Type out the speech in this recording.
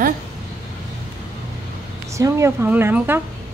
Hả? Sao không vô phòng nằm con?